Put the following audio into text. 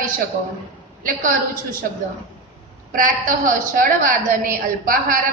શકો, એટલે કરું છું શબ્દ. પ્રાતઃ ષડવાદને અલ્પાહાર.